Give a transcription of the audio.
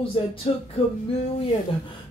That took communion.